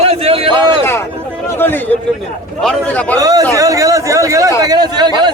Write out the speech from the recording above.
12 টাকা। কি করলি? 12 টাকা, 12।